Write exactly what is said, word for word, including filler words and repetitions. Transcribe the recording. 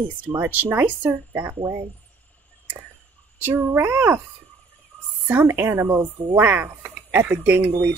Taste much nicer that way. Giraffe. Some animals laugh at the gangly